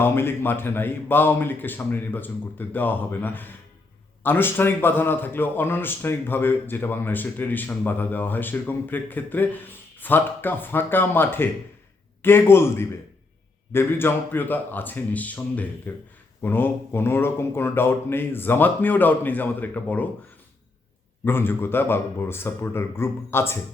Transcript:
আওয়ামী লীগ মাঠে নাই বা আওয়ামী লীগকে সামনে নির্বাচন করতে দেওয়া হবে না, আনুষ্ঠানিক বাধা না থাকলেও অনানুষ্ঠানিকভাবে যেটা বাংলাদেশের ট্রেডিশন বাধা দেওয়া হয়, সেরকম প্রেক্ষেত্রে ফাঁকা মাঠে কে গোল দিবে? বিএনপির জনপ্রিয়তা আছে নিঃসন্দেহে, কোনো রকম কোনো ডাউট নেই। জামাত নিয়েও ডাউট নেই, জামাতের একটা বড় গ্রহণযোগ্যতা বা বড় সাপোর্টার গ্রুপ আছে।